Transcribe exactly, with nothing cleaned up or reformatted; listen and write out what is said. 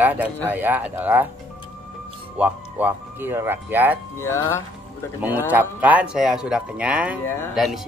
Dan saya adalah wak- wakil rakyat Ya, udah kenyang. Mengucapkan saya sudah kenyang Ya. dan di.